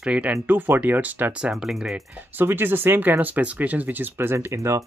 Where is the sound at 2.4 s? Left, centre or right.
Right.